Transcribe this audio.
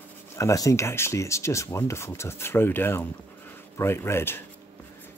And I think actually it's just wonderful to throw down bright red.